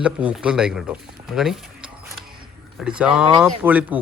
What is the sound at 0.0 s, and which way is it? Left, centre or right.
Speech, centre.